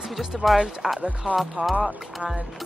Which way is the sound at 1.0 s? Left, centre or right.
Right.